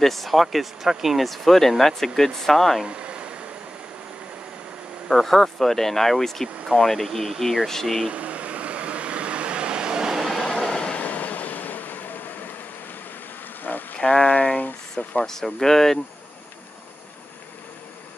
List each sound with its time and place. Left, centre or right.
0.0 s speech: centre
2.9 s a sound: right
5.0 s speech: centre
8.1 s vehicle: right
10.1 s train: centre
10.5 s train: centre
10.9 s train: left
13.9 s a sound: left
15.2 s speech: centre